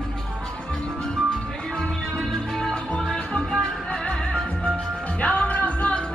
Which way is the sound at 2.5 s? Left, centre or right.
Centre.